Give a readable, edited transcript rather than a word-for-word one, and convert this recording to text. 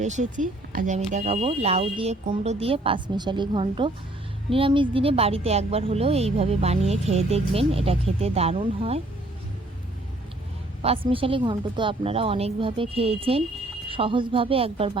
এসেছি। আজ আমি দেখাবো লাউ দিয়ে কুমড়ো দিয়ে পাঁচমিশালি ঘন্ট। নিরামিষ দিনে বাড়িতে একবার হলেও এইভাবে বানিয়ে খেয়ে দেখবেন, এটা খেতে দারুণ হয়। পাঁচমিশালি ঘন্ট তো আপনারা অনেকভাবে খেয়েছেন, সহজভাবে একবার।